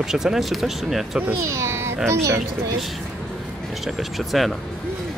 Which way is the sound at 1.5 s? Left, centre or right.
Right.